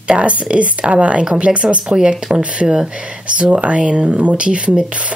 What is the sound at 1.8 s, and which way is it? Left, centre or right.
Speech, centre.